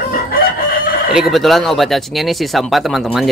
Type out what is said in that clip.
Jadi kebetulan obat cacingnya ini sisa 4 teman-teman.